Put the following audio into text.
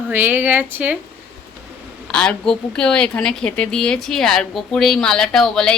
হয়ে গেছে। আর গপুকেও এখানে খেতে দিয়েছি। আর গপুর এই মালাটা ও বেলায়।